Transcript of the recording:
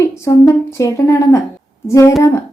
സ്വന്തം ചേട്ടനാണെന്ന് ജയറാം.